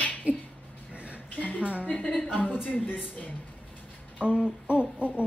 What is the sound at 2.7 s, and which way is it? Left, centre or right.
Child singing, left.